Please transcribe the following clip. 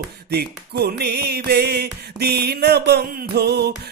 దిక్కు నీవే దీనబంధో.